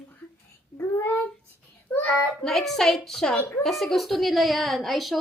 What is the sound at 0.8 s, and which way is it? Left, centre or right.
Child singing, left.